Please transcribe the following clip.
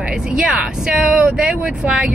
Yeah, so they would flag